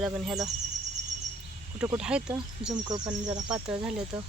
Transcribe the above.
लागेल ह्याला. कुठं कुठं आहे तर झुमकं पण जरा पातळ झाले तर.